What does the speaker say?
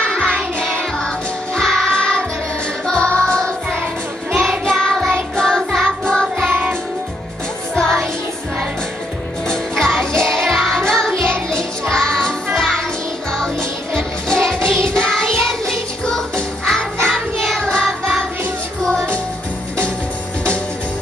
Hajného, hadr bolce, nedaleko za plotem stojí smrk. Každé ráno k jedličkám sklání dlouhý krk, že přijít na jedličku a tam měla babičku.